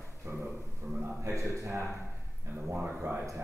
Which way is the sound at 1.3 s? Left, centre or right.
Right.